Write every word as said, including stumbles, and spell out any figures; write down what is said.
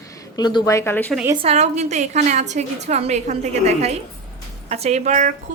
এগুলো Dubai collection. এছাড়াও কিন্তু এখানে আছে কিছু, আমরা এখান থেকে দেখাই। আচ্ছা, এবার খুব।